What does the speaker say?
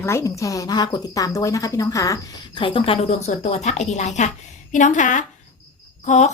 ไลค์หนึ่งแชร์นะคะ กดติดตามด้วยนะคะ พี่น้องคะใครต้องการดูดวงส่วนตัวทัก ID ไลน์ค่ะ พี่น้องคะ ขอ